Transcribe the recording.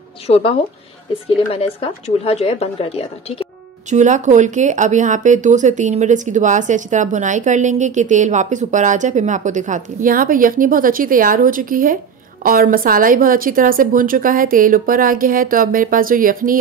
शोरबा हो, इसके लिए मैंने इसका चूल्हा जो है बंद कर दिया था, ठीक है। चूल्हा खोल के अब यहाँ पे 2 से 3 मिनट इसकी दोबारा से अच्छी तरह भुनाई कर लेंगे कि तेल वापस ऊपर आ जाए। फिर मैं आपको दिखाती हूँ। यहाँ पे यखनी बहुत अच्छी तैयार हो चुकी है और मसाला भी बहुत अच्छी तरह से भुन चुका है, तेल ऊपर आ गया है। तो अब मेरे पास जो यखनी